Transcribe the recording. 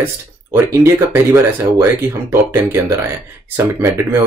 और इंडिया का पहली बार ऐसा हुआ है कि हम टॉप 10 के अंदर आए हैं। समिट मैड्रिड में।